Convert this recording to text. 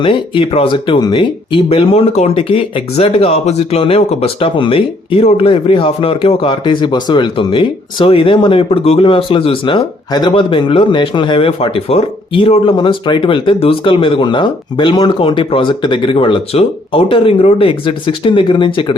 ఈ ప్రాజెక్ట్ ఉంది. ఈ బెల్మోండ్ కౌంటీకి ఎగ్జాక్ట్ గా ఆపోజిట్ లోనే ఒక బస్ స్టాప్ ఉంది. ఈ రోడ్ లో every half an hour కి ఒక ఆర్టీసీ బస్సు వెళ్తుంది. సో ఇదే మనం ఇప్పుడు గూగుల్ మ్యాప్స్ లో చూసిన హైదరాబాద్ బెంగళూరు నేషనల్ హైవే 44. ఈ రోడ్ లో మనం స్ట్రైట్ వెళ్తే దూస్కల్ మీద గుండా బెల్మోండ్ కౌంటీ ప్రాజెక్ట్ దగ్గరికి వెళ్ళొచ్చు. Outer ring road exit 16 దగ్గర నుంచి ఇక్కడ.